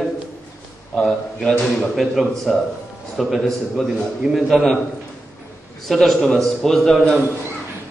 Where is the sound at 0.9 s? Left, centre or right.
Centre.